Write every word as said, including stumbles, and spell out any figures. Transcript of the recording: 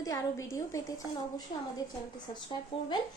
যদি আরও ভিডিও পেতে চান, অবশ্যই আমাদের চ্যানেলটি সাবস্ক্রাইব করবেন।